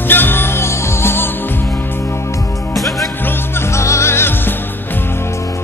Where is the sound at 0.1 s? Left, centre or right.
Left.